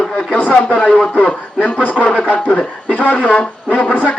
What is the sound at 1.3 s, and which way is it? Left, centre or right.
Speech, left.